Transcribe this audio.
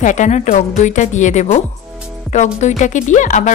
ফেটানো টক দইটা দিয়ে দেব। টক দইটাকে দিয়ে আবার